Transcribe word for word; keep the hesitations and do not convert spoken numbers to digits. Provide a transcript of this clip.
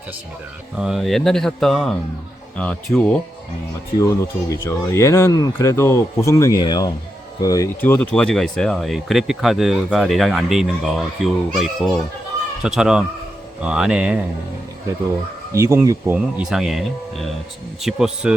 켰습니다. 어, 옛날에 샀던 어, 듀오, 어, 듀오 노트북이죠. 얘는 그래도 고성능이에요. 그 듀오도 두 가지가 있어요. 이 그래픽 카드가 내장이 안 돼 있는 거 듀오가 있고, 저처럼 어, 안에 그래도 이공육공 이상의 에, 지포스.